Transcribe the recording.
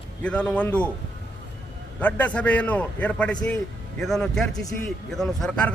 ಇದನ್ನು ಒಂದು ದೊಡ್ಡ ಸಭೆಯನ್ನು ಏರ್ಪಡಿಸಿ, ಇದನ್ನು ಚರ್ಚಿಸಿ, ಇದನ್ನು ಸರ್ಕಾರ.